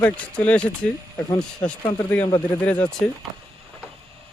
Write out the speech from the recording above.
চলে এসেছি, এখন শেষ প্রান্তের দিকে আমরা ধীরে ধীরে যাচ্ছি।